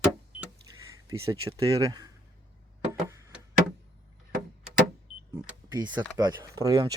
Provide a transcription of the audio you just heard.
54, 55. Проємчик.